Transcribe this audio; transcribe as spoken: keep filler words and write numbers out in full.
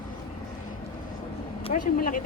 Parang siyang malaki.